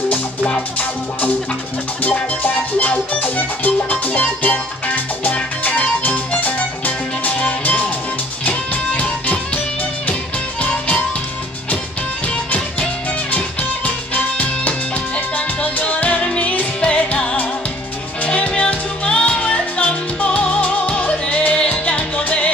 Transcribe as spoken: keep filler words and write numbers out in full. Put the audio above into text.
De tanto llorar mis penas, se me ha chumado el tambor, el llanto de